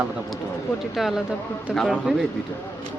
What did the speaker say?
আলাদা পড়তে পারবে। কোটিটা আলাদা পড়তে পারবে। কালার হবে দুইটা।